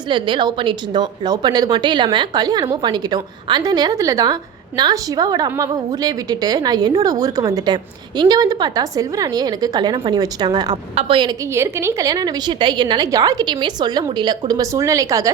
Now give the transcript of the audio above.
இருந்தே லவ் பண்ணிட்டு இருந்தோம். லவ் பண்ணது மட்டும் இல்லாமல் கல்யாணமும் பண்ணிக்கிட்டோம். அந்த நேரத்தில் தான் நான் சிவாவோட அம்மாவை ஊர்லேயே விட்டுட்டு நான் என்னோட ஊருக்கு வந்துட்டேன். இங்கே வந்து பார்த்தா செல்வராணியை எனக்கு கல்யாணம் பண்ணி வச்சுட்டாங்க. அப்போ எனக்கு ஏற்கனவே கல்யாணம் ஆன விஷயத்தை என்னால் யார்கிட்டயுமே சொல்ல முடியல. குடும்ப சூழ்நிலைக்காக.